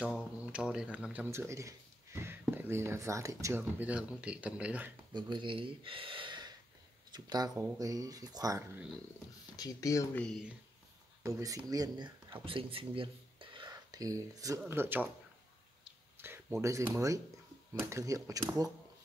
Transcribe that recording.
Cho đây là 550 đi, tại vì là giá thị trường bây giờ cũng chỉ tầm đấy rồi. Đối với cái chúng ta có cái khoản chi tiêu thì đối với sinh viên nhé, học sinh sinh viên thì giữa lựa chọn một đôi giày mới mà thương hiệu của Trung Quốc.